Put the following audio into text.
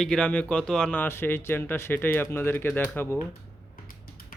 গ্রামে কত আনা আসে এই চেনটা সেটাই আপনাদেরকে দেখাবো।